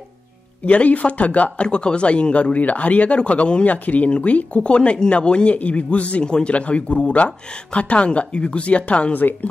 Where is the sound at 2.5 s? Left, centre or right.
Left.